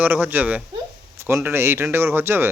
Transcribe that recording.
করে ঘর যাবে? কোন ট্রেনে? এই ট্রেনটা করে ঘর যাবে?